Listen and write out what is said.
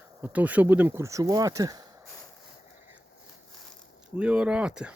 Ото все будемо корчувати і орати.